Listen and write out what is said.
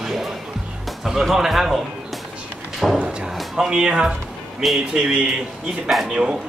สำรวจห้องนะครับผม ใช่ ห้องนี้นะครับ มีทีวี 28 นิ้ว